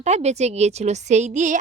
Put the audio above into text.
বেঁচে গিয়েছিল, সেই দিয়ে।